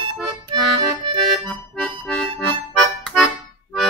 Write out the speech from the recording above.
(no speech)